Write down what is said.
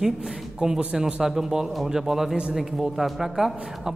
Como você não sabe onde a bola vem, você tem que voltar para cá.